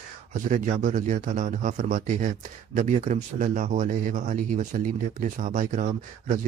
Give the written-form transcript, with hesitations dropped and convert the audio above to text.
हज़रत जाबिर रज़ी अल्लाह अन्हु फरमाते हैं, नबी अकरम सल्लल्लाहु अलैहि वसल्लम ने अपने सहाबा इकराम रज़ी।